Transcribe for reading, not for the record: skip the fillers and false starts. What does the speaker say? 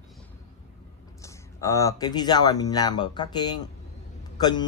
Cái video này mình làm ở các cái kênh.